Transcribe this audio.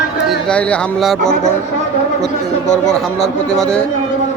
Israeli হামলার বর্বর হামলার প্রতিবাদে।